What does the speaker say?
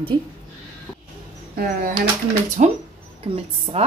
عندي. أنا كملتهم، كملت الصغار.